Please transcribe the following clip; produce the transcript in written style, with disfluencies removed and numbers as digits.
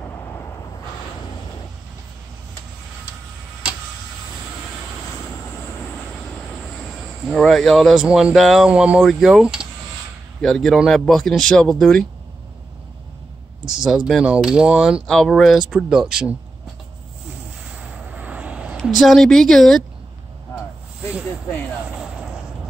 All right, y'all, that's one down, one more to go. Got to get on that bucket and shovel duty. This has been a Juan Alvarez production. Johnny, be good. All right, pick this thing up.